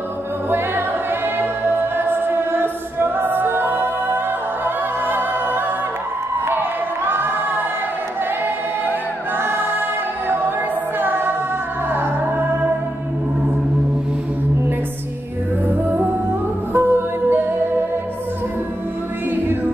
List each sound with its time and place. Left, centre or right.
0.5 s music: right
7.1 s music: right
9.4 s music: right
16.7 s music: right
19.3 s music: right